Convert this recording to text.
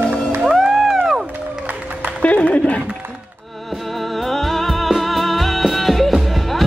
Vielen Dank.